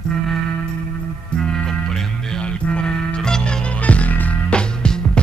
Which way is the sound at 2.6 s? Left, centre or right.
Centre.